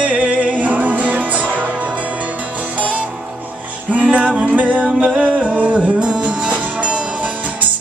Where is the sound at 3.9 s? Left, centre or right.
Right.